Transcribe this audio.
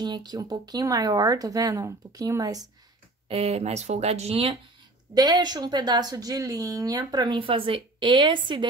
Aqui um pouquinho maior, tá vendo? Um pouquinho mais folgadinha. Deixo um pedaço de linha pra mim fazer esse